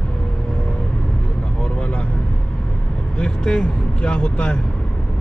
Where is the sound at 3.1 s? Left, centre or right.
Centre.